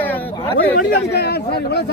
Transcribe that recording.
ஒரு மணி சார் இவ்வளவு.